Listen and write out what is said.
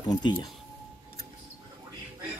Puntilla.